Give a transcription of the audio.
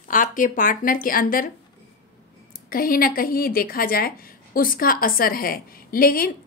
आपके पार्टनर के अंदर कहीं ना कहीं देखा जाए उसका असर है, लेकिन।